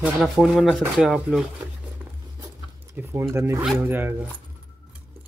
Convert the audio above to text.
अपना फ़ोन बना सकते हो आप लोग, ये फ़ोन धरने के लिए हो जाएगा।